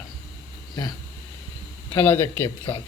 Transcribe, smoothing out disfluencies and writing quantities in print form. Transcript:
นะ ถ้าเราจะเก็บสะ